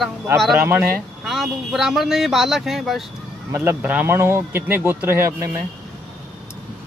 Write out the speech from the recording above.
आप ब्राह्मण हैं? हाँ, ब्राह्मण नहीं, बालक हैं बस। मतलब ब्राह्मण हो, कितने गोत्र है अपने में?